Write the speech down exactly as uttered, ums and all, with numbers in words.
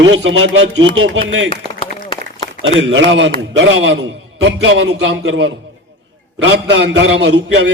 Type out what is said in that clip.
એવો સમાજવાદ જોતો પણ નહીં. અને લડાવવાનું, ડરાવવાનું, ધમકાવવાનું કામ કરવાનું, રાતના અંધારામાં રૂપિયા.